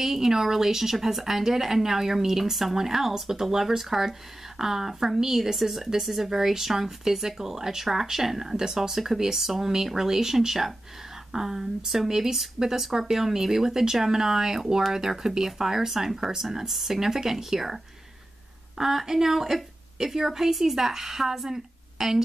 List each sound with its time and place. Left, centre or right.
0.0 s speech: centre
18.8 s speech: centre